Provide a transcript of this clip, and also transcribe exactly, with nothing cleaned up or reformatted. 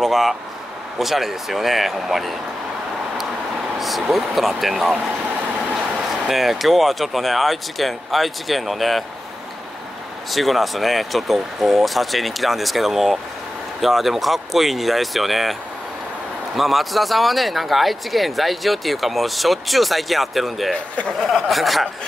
ろがおしゃれですよね、ほんまに。すごいことなってんな。ねえ、今日はちょっとね、愛知県愛知県のねシグナスね、ちょっとこう撮影に来たんですけども、いやでもかっこいい荷台ですよね。まあ松田さんはね、なんか愛知県在住っていうか、もうしょっちゅう最近会ってるんで、なんか。